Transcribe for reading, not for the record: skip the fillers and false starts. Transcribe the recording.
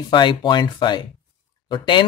5.5. તો 10.